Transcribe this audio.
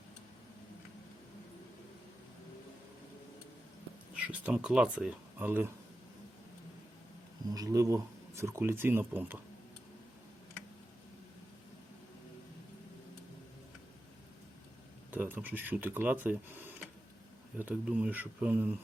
Щось там клацає, але можливо циркуляційна помпа. Так, там щось чути клацає. Я так думаю, що певне.